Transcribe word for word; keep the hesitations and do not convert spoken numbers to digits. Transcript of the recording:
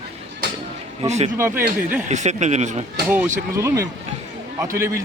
Hanım Hisset- çocuklar da evdeydi. Hissetmediniz mi? Oho, hissetmez olur muyum? Atölye bildiğin.